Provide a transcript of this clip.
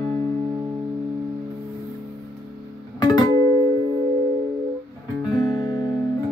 (no speech)